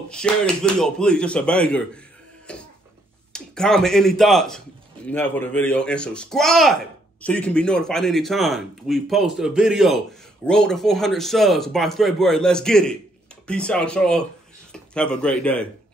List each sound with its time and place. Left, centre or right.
0.1 s speech: centre